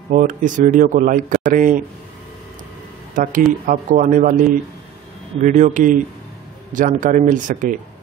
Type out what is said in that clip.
और इस वीडियो को लाइक करें ताकि आपको आने वाली वीडियो की जानकारी मिल सके।